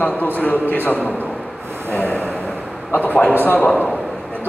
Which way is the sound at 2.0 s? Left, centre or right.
Left.